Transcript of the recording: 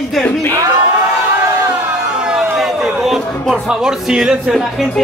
De mí. De vos, por favor, silencio, la gente.